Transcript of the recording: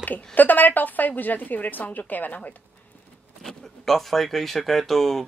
Okay, તો તમારા ટોપ 5 Gujarati favourite song જો કહેવાના હોય તો? ટોપ 5 કહી શકાય તો.